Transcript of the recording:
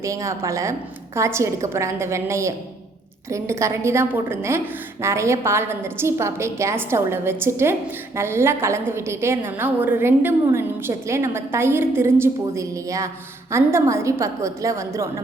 தேங்காய் பாலை காய்ச்சி எடுக்க போகிறேன். அந்த வெண்ணெயை 2 கரண்டி தான் போட்டிருந்தேன். நிறைய பால் வந்துருச்சு. இப்போ அப்படியே கேஸ் ஸ்டவ்வில் வச்சுட்டு நல்லா கலந்து விட்டுக்கிட்டே இருந்தோம்னா ஒரு 2-3 நிமிஷத்துலேயே நம்ம தயிர் திரிஞ்சு போகுது இல்லையா, அந்த மாதிரி பக்குவத்தில் வந்துடும்.